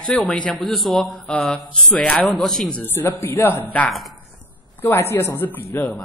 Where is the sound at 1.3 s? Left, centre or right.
Centre.